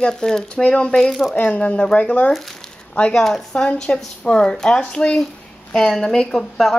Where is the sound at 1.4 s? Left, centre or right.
Left.